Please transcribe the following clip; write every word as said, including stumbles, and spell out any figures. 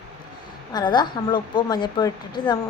അങ്ങനെ നമ്മൾ ഉപ്പും മഞ്ഞൾപ്പൊടി ഇട്ടിട്ട്.